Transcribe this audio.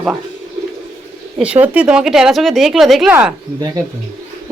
বাবা, এ সত্যি তোমাকে টেরা চোখে দেখলো, দেখলা? দেখে তো।